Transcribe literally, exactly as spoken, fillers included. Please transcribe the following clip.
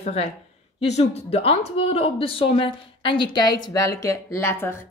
Je zoekt de antwoorden op de sommen en je kijkt welke letter.